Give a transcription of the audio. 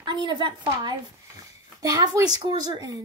I mean event 5. The halfway scores are in.